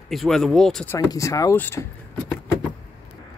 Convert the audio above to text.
Is where the water tank is housed.